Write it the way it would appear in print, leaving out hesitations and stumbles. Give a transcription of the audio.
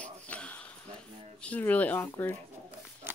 This is really awkward.